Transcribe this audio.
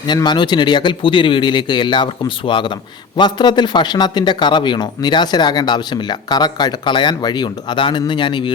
ഞാൻ മനോജ് നെടിയാക്കൽ. പുതിയൊരു വീഡിയോയിലേക്ക് എല്ലാവർക്കും സ്വാഗതം. വസ്ത്രത്തിൽ ഭക്ഷണത്തിന്റെ കറ വീണോ? നിരാശരാകേണ്ട ആവശ്യമില്ല. കറ കളയാൻ വഴിയുണ്ട്. അതാണ് ഇന്ന് ഞാൻ ഈ